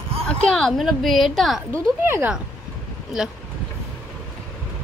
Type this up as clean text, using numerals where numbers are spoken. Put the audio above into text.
क्या मेरा बेटा दूध पिएगा? लो।